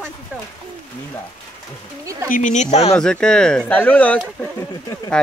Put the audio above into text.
Jiminita. Bueno, así que... Saludos.